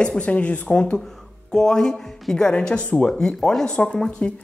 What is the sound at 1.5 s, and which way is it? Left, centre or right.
Speech, centre.